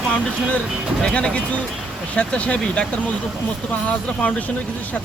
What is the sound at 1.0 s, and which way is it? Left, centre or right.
Speech, centre.